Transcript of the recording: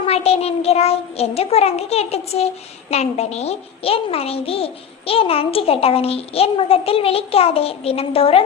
மாட்டேன் என்கிறாய் என்று குரங்கு கேட்டுச்சு. நண்பனே, என் மனைவி, ஏன் நன்றி கெட்டவனே, என் முகத்தில் விழிக்காதே. தினம்தோறும்.